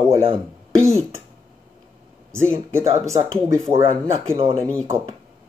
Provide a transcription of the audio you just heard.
Hold and beat. Zin, get a piece of 2 before and knocking on the knee cup.